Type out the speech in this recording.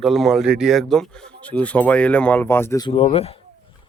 Total মাল ready একদম, শুধু সবাই এলে মাল বাজতে শুরু হবে।